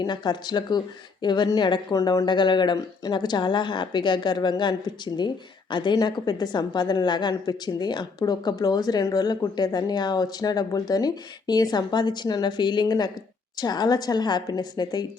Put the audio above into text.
నా ఖర్చులకు ఎవరిని అడగకుండా ఉండగలగడం నాకు చాలా హ్యాపీగా, గర్వంగా అనిపించింది. అదే నాకు పెద్ద సంపాదనలాగా అనిపించింది. అప్పుడు ఒక బ్లౌజ్ 2 రోజులు కుట్టేదాన్ని. ఆ వచ్చిన డబ్బులతోని నేను సంపాదించిన ఫీలింగ్ నాకు చాలా చాలా హ్యాపీనెస్ని అయితే.